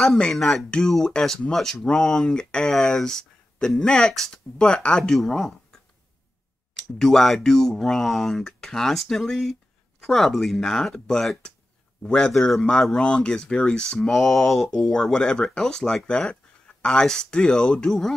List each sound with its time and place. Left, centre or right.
0.3 s speech: centre
7.0 s speech: centre